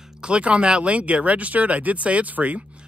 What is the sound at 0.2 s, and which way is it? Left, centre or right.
Speech, right.